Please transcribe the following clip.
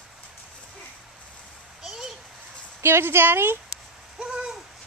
Give it to Daddy.